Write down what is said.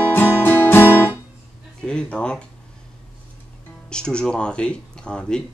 Ok, donc, je suis toujours en Ré, en D.